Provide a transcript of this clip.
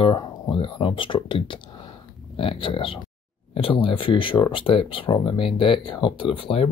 With the unobstructed access. It's only a few short steps from the main deck up to the flybridge.